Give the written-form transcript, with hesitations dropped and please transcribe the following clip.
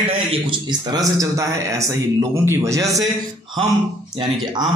है, ये कुछ इस तरह से चलता है। ऐसे ही लोगों की वजह से हम यानी कि आम।